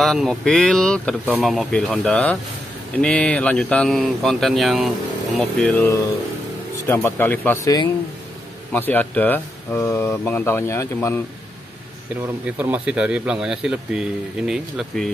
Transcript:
Mobil, terutama mobil Honda. Ini lanjutan konten yang mobil sudah 4 kali flushing, masih ada mengentalnya, cuman informasi dari pelanggannya sih lebih